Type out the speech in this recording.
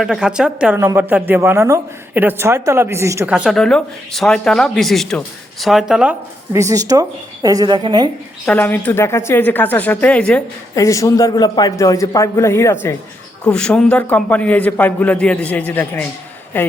একটা খাঁচা 13 নম্বর তার দিয়ে বানানো। এটা ছয়তলা বিশিষ্ট। খাঁচাটা হলো ছয়তলা বিশিষ্ট, ছয়তলা বিশিষ্ট। এই যে দেখেন, এই তাহলে আমি একটু দেখাচ্ছি। এই যে খাঁচার সাথে এই যে সুন্দরগুলো পাইপ দেওয়া, এই যে পাইপগুলো হির আছে, খুব সুন্দর কোম্পানির এই যে পাইপগুলো দিয়ে দিছে। এই যে দেখেন, এই।